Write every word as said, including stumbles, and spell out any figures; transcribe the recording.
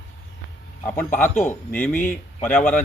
आपण पाहतो नेहमी पर्यावरण.